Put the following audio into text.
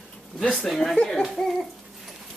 This thing right here.